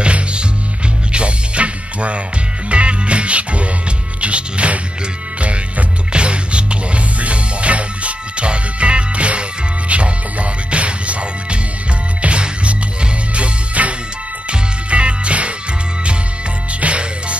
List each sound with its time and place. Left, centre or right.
0.0 s music: right
16.8 s music: right